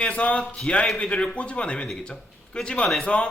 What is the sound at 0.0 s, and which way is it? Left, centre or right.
Speech, centre.